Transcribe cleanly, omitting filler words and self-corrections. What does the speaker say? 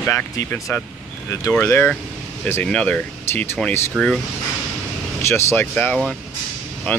Back deep inside the door there is another T20 screw, just like that one.